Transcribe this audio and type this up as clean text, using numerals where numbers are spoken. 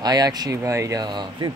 I actually write.